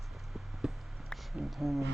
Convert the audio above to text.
Şimdi hemen.